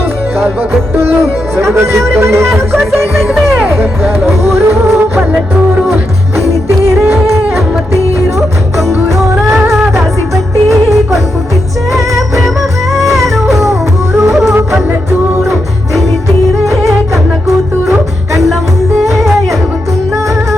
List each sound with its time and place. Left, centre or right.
1.5 s speech: right
3.8 s music: right
6.7 s music: right
13.0 s music: centre
19.1 s music: centre